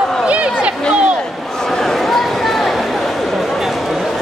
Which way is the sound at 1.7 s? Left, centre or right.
Centre.